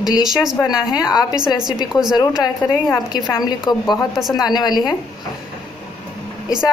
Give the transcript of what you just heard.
Delicious बना है। आप इस रेसिपी को ज़रूर ट्राई करें, ये आपकी फैमिली को बहुत पसंद आने वाली है। इसे।